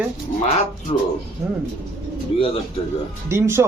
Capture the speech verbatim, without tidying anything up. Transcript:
মাত্র হুম দুই হাজার টাকা। ডিম।